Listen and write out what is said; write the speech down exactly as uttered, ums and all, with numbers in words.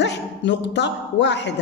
نقطة واحدة.